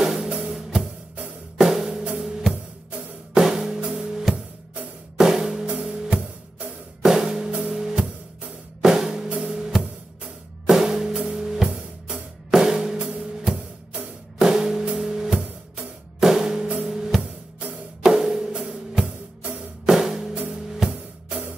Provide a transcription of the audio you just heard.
(no speech)